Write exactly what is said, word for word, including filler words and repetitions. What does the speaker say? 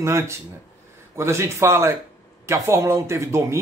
Né? Quando a gente fala que a Fórmula um teve domínio,